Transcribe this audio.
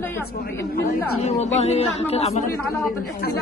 بإذن الله. والله. على هذا الاحتلال.